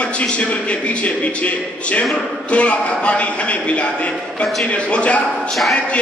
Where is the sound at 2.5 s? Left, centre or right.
Left.